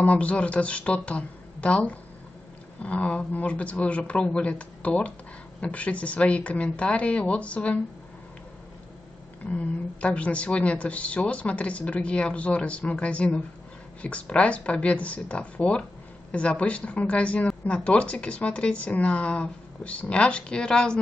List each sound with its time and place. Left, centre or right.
0.0 s speech: left
9.5 s speech: centre